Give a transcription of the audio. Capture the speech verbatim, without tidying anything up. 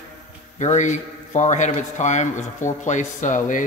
Very far ahead of its time. It was a four-place uh, liaison.